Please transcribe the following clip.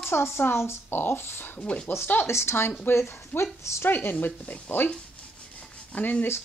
Ourselves off with, we'll start this time with straight in with the big boy, and in this